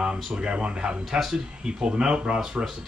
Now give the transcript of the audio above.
So the guy wanted to have them tested. He pulled them out, brought us for us to